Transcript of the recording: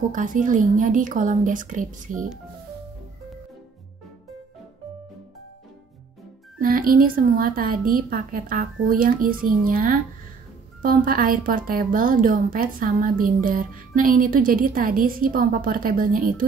Aku kasih linknya di kolom deskripsi. Nah, ini semua tadi paket aku yang isinya pompa air portable, dompet, sama binder. Nah, ini tuh jadi tadi si pompa portable-nya itu